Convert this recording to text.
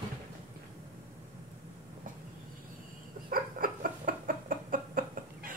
(no speech)